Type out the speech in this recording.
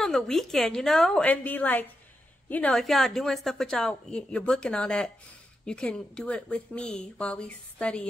On the weekend, you know, and be like, you know, if y'all doing stuff with y'all, your book and all that, you can do it with me while we study.